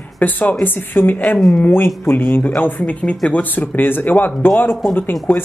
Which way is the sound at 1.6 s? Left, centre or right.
Left.